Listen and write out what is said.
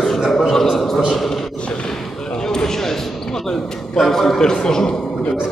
Да, пожалуйста, прошу. Я вибачаюсь, можна пару слів теж скажу?